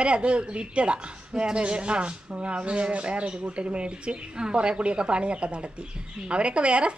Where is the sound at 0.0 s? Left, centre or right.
Right.